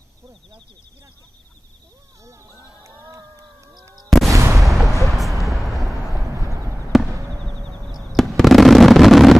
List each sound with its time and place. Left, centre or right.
2.2 s a sound: right
4.3 s artillery fire: right
4.6 s music: centre
6.2 s clip-clop: right
6.9 s basketball bounce: centre
7.9 s fireworks: centre